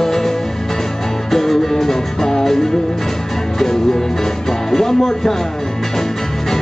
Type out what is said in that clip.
The ring of fire, the ring of fire. One more time.